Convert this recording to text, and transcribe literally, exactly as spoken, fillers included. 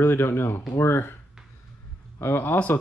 Really don't know. Or I also